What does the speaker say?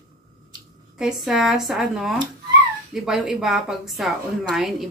Kaysa sa ano, di ba yung iba pag sa online,